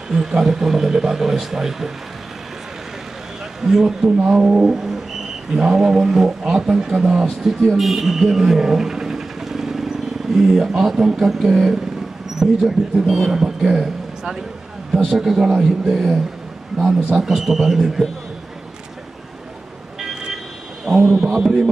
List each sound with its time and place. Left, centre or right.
0.1 s a man's voice: centre
3.6 s a man's voice: centre
4.6 s a sound: centre
5.5 s a man's voice: centre
7.4 s speech: centre
13.3 s a man's voice: centre
17.2 s speech: centre
20.9 s a sound: centre
21.3 s a man's voice: centre